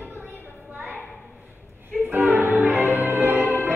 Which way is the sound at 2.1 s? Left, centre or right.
Right.